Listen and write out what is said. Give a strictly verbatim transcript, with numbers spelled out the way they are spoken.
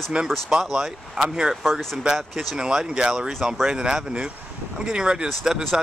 Member Spotlight. I'm here at Ferguson Bath Kitchen and Lighting Galleries on Brandon Avenue. I'm getting ready to step inside.